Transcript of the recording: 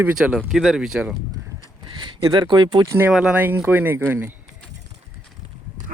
भी चलो, किधर भी चलो, इधर कोई पूछने वाला नहीं, कोई नहीं, कोई नहीं.